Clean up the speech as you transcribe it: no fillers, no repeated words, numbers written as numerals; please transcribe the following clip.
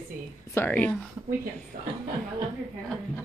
Sorry. Yeah. We can't stop. I love your hair.